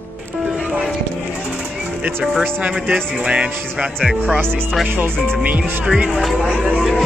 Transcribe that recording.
It's her first time at Disneyland. She's about to cross these thresholds into Main Street.